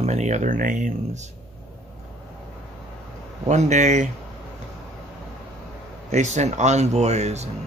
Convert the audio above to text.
Many other names. One day, they sent envoys and